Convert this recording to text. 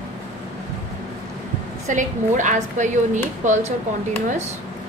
Select mode as per your need, pulse or continuous.